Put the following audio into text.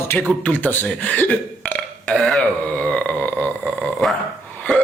ঠেকুর তুলতেছে।